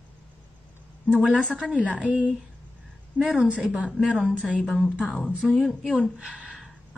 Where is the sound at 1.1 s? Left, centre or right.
Right.